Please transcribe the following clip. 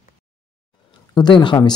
لدينا خامسا.